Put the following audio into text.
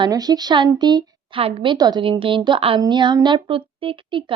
মানসিক শান্তি থাকবে ততদিন কিন্তু আপনি আপনার প্রত্যেকটি।